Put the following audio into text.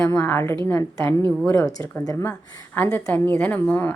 நம்ம ஆல்ரெடி நான் தண்ணி ஊற வச்சுருக்கோம் தெரியுமா, அந்த தண்ணியை தான் நம்ம.